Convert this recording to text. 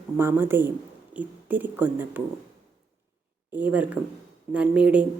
മമതയും ഇത്തിരി കൊന്നപ്പൂവും. ഏവർക്കും നന്മയുടെയും.